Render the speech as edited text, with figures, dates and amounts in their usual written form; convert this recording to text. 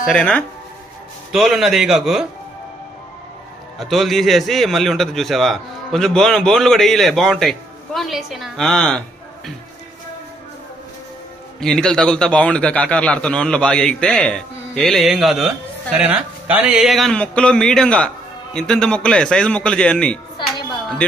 సరేనా? తోలు ఉన్నది వేయగాకు, ఆ తోలు తీసేసి మళ్ళీ ఉంటుంది చూసావా. కొంచెం బోన్లు కూడా వేయలే, బాగుంటాయి. బోన్లేసేనా? ఎన్నికలు తగులుతా బాగుంటుంది కదా, కరకరలాడుతా నూనెలో బాగా వేగితే వేయలే, ఏం కాదు, సరేనా? కానీ వేయ కానీ ముక్కలు మీడియంగా ఇంత ఇంత ముక్కలే, సైజు ముక్కలు చేయన్ని. సరే బావా.